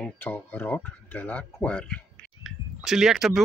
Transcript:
To Roc de la Quer. Czyli jak to było?